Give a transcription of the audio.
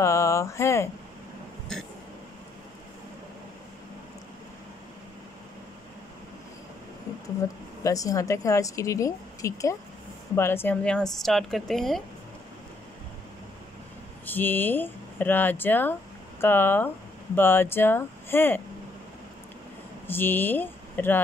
है। तो बस यहाँ तक है आज की रीडिंग, ठीक है। दोबारा से हम यहाँ से स्टार्ट करते हैं। ये राजा का बाजा है। ये।